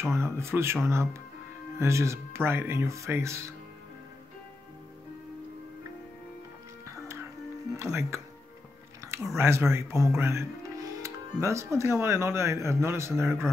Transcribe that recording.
Showing up, the fruit showing up, and it's just bright in your face. Like a raspberry pomegranate. That's one thing about Enotah I've noticed in their